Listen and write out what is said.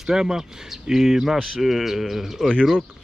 Система, і наш огірок.